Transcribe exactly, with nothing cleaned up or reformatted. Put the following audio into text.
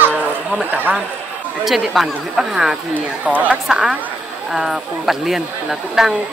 Hoa mận Tả Van. Trên địa bàn của huyện Bắc Hà thì có các xã à, Bản Liền là cũng đang.